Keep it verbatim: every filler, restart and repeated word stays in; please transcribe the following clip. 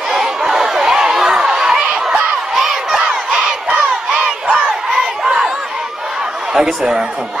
알겠어요, 앵콜.